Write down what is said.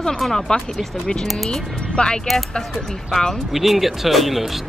Wasn't on our bucket list originally, but I guess that's what we found. We didn't get to, you know,